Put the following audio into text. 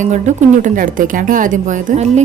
കൊണ്ട് കുഞ്ഞുട്ടന്റെ അടുത്തേക്കാണ് ആദ്യം പോയത്. അല്ലെങ്കിൽ.